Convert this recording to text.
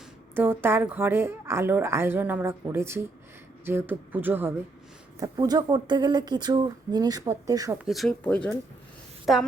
তো তার ঘরে আলোর আয়োজন আমরা করেছি, যেহেতু পুজো হবে। তা পুজো করতে গেলে কিছু জিনিসপত্রের সব কিছুই প্রয়োজন। তা।